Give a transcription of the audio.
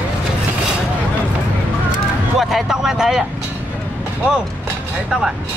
ពួកថៃតុកមែនថៃអូថៃតុកอ่ะ។